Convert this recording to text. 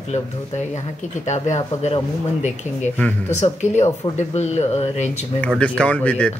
उपलब्ध होता है। यहाँ की किताबें आप अगर अमूमन देखेंगे तो सबके लिए अफोर्डेबल रेंज में और डिस्काउंट भी देते।